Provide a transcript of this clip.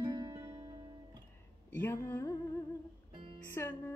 Yanıb sönüb.